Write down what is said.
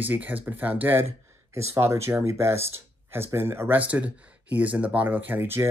Zeke has been found dead. His father, Jeremy Best, has been arrested. He is in the Bonneville County Jail.